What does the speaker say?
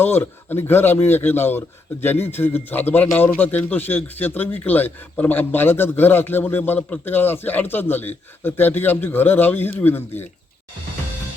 नावावर आणि घर आम्ही एका नावावर. ज्यांनी सातबारा नावावर होता त्यांनी तो क्षेत्र विकला आहे, पण माझा त्यात घर असल्यामुळे मला प्रत्येकाला अशी अडचण झाली. तर त्या ठिकाणी आमची घरं राहावी हीच विनंती आहे.